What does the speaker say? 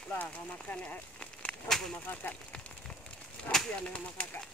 Lah, kau makan ya. Apa masyarakat? Kasihan dengan masyarakat.